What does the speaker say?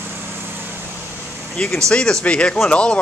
You can see this vehicle and all of